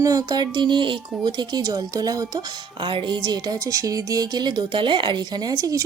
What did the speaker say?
কার দিনে এই কুয়ো থেকেই জল তোলা হতো। আর এই যে এটা হচ্ছে সিঁড়ি দিয়ে গেলে দোতলায়, আর এখানে আছে কিছু।